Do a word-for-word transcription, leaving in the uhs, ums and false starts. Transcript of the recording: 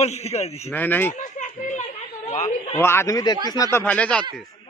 नहीं नहीं, वो आदमी देखतीस ना तो भले जातीस।